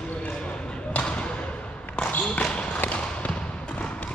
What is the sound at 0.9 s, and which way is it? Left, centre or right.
Basketball bounce, left.